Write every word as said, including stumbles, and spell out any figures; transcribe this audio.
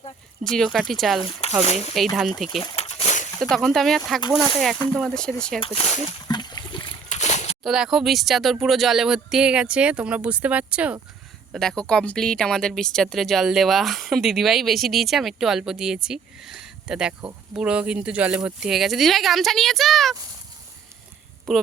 Zero কাঠি চাল হবে এই ধান থেকে। তো তখন তো আমি আর থাকবো না, তাই এখন তোমাদের সাথে শেয়ার করছি। তো দেখো বীজ চাদর পুরো জলে ভর্তি হয়ে গেছে, তোমরা বুঝতে পারছো? তো দেখো কমপ্লিট আমাদের বীজ চাদরে জল দেওয়া। দিদিভাই বেশি দিয়েছে, আমি একটু অল্প দিয়েছি। তো দেখো পুরো কিন্তু জলে ভর্তি হয়ে গেছে। দিদিভাই গামছা নিয়েছো? পুরো।